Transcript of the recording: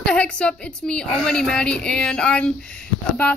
What the heck's up? It's me, Almighty Matty, and I'm about